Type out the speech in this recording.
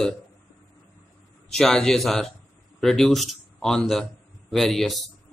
Charges are produced on the various.